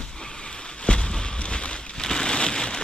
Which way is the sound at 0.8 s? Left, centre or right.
Left.